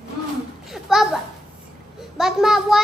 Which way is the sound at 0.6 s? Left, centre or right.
Centre.